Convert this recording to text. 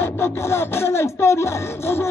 Esto queda para la historia.